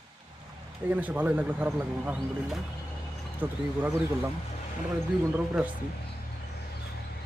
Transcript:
এখানে এসে ভালোই লাগলো, খারাপ লাগলো না, আলহামদুলিল্লাহ। যতটুকু ঘোরাঘুরি করলাম, মোটামুটি 2 ঘন্টার উপরে আসছি।